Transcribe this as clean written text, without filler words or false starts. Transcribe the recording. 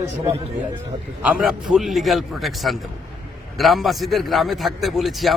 আমরা ফুল legal protection দেব। গ্রামবাসীদের গ্রামে থাকতে বলেছি।